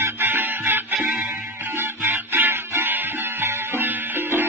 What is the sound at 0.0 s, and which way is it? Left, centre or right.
Music, right.